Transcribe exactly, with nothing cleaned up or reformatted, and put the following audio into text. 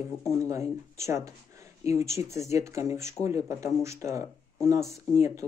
В онлайн-чат и учиться с детками в школе, потому что у нас нет.